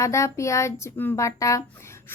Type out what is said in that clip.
আদা, পেঁয়াজ বাটা।